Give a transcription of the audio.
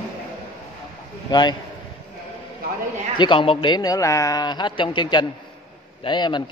Rồi. Chỉ còn một điểm nữa là hết trong chương trình. Để mình.